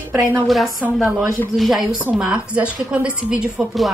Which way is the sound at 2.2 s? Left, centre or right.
Centre.